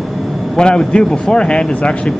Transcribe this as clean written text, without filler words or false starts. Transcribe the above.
What I would do beforehand is actually